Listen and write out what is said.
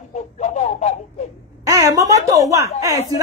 Mo fi Ọlọ́run bá mi pẹ̀lú. Ẹ mọ mọ́tò wà, ẹ sì.